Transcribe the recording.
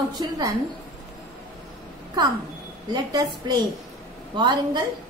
Children, come, let us play. வாருங்கள்.